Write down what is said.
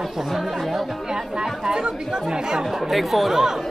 Take photo.